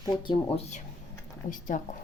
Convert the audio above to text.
Потім ось так.